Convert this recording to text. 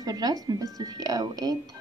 في الرسم، بس في أوقات.